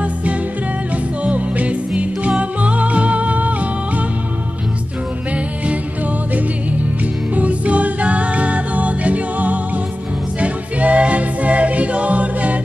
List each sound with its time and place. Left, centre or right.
0.0 s music: right
7.3 s music: right